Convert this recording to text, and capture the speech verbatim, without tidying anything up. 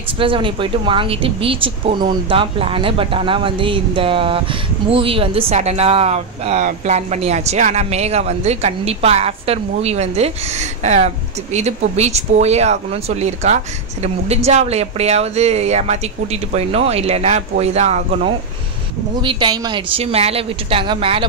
Express avenue போயிட்டு வாங்கிட்டு பீச்சுக்கு போகணுன்னு தான் பிளானு. பட் ஆனால் வந்து இந்த மூவி வந்து சடனாக பிளான் பண்ணியாச்சு. ஆனால் மேகா வந்து கண்டிப்பாக ஆஃப்டர் மூவி வந்து இது இப்போ பீச் போயே ஆகணும்னு சொல்லியிருக்கா. சரி, முடிஞ்சால் அவளை எப்படியாவது ஏமாற்றி கூட்டிகிட்டு போயிடணும், இல்லைன்னா போய் தான் ஆகணும். மூவி டைம் ஆகிடுச்சு, மேலே விட்டுட்டாங்க. மேலே.